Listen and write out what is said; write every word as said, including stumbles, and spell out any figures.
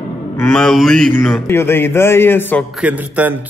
Maligno. Eu dei ideia, só que entretanto.